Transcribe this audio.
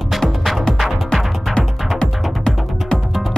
(no speech)